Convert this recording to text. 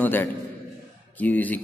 Know that Q is.